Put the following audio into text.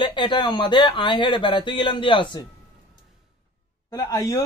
E thaimor mazé añí héçe beraitó gelam de asé. Tóile aiyó.